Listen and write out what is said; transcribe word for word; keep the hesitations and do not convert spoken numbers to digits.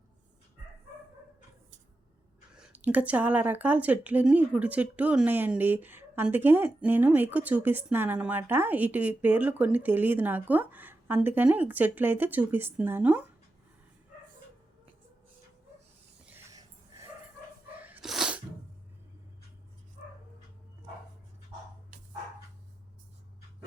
ఇంకా చాలా రకాల చెట్లన్నీ గుడి చుట్టూ ఉన్నాయండి. అందుకే నేను మీకు చూపిస్తున్నాను అనమాట. ఇటు పేర్లు కొన్ని తెలియదు నాకు, అందుకని చెట్లు అయితే చూపిస్తున్నాను.